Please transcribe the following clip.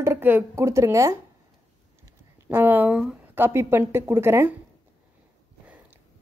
கொடுத்துருங்க. நான் காப்பி பண்ணிட்டு கொடுக்குறேன்.